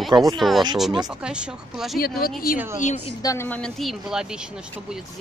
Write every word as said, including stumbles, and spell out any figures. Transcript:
Руководство Я не знаю, ничего вашего места. Пока еще положительного Нет, ну вот не делалось. им, им и в данный момент им было обещано, что будет.